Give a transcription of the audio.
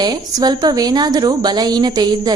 ಸ್ವಲ್ಪವೇನಾದರೂ ಬಲಹೀನತೆ ಇದ್ದರೆ.